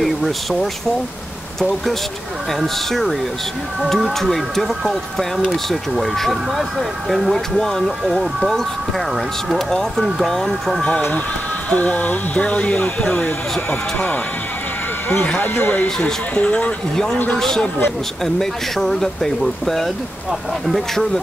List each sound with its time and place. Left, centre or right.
0.0 s speech: centre
2.6 s speech: centre
8.0 s speech: centre
9.7 s speech: centre
11.7 s speech: left
13.2 s speech: left
15.2 s speech: left
16.9 s speech: centre